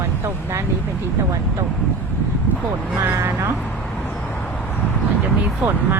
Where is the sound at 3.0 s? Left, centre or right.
Right.